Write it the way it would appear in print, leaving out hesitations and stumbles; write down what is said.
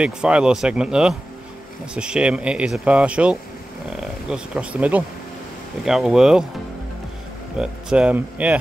Big Philo segment though. That's a shame it is a partial. It goes across the middle. Big outer whorl. But yeah,